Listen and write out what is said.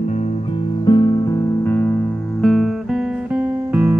(no speech)